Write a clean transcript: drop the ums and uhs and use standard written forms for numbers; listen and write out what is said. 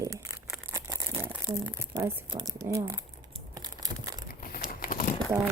네, 좀 맛있을 것 같네요. 그 다음.